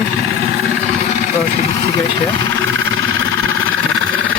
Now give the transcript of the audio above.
তো সেদিক থেকে এসে।